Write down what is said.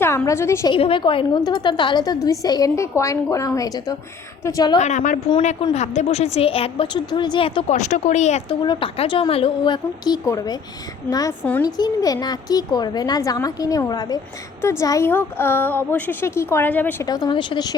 আমরা যদি সেইভাবে কয়েন গুনতে পারতাম তাহলে তো 2 সেকেন্ডে কয়েন গোনা হয়ে যেত। তো চলো, আর আমার বোন এখন ভাবতে বসেছে এক বছর ধরে যে এত কষ্ট করে এতগুলো টাকা জমালো, ও এখন কি করবে, না ফোন কিনবে, না কি করবে, না জামা কিনে ওড়াবে। তো যাই হোক, অবশেষে কি করা যাবে সেটাও তোমাদের সাথে।